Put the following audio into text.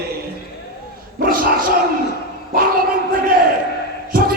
প্রশাসন পার্লামেন্ট থেকে।